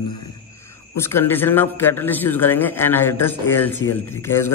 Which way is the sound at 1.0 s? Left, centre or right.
Centre.